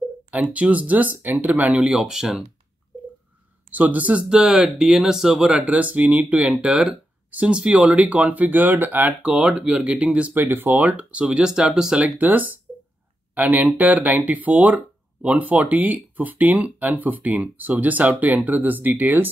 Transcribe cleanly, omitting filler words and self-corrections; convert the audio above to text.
and choose this enter manually option. So this is the DNS server address we need to enter. Since we already configured AdGuard, we are getting this by default. So we just have to select this and enter 94, 140, 15 and 15. So we just have to enter this details.